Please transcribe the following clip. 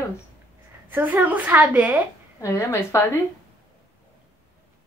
Se você não saber. É, mas fale.